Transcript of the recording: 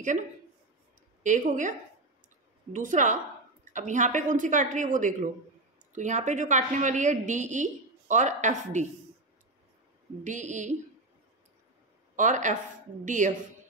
ठीक है ना, एक हो गया। दूसरा, अब यहाँ पे कौन सी काट रही है वो देख लो। तो यहाँ पे जो काटने वाली है DE और FD, DE और DF।